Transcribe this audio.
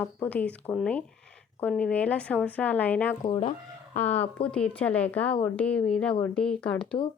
అప్పు తీసుకుని కొన్ని వేల సంవత్సరాలు అయినా కూడా ఆ అప్పు తీర్చలేక వడ్డీ మీద వడ్డీ కడుతూ.